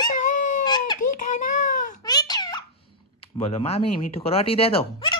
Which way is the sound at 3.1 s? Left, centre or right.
Centre.